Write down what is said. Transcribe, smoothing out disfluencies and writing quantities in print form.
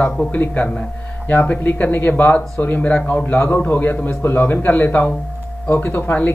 आपको क्लिक करना है। यहाँ पे क्लिक करने के बाद सॉरी मेरा account log out हो गया, तो मैं इसको लॉग इन कर लेता हूँ। ओके, तो फाइनली।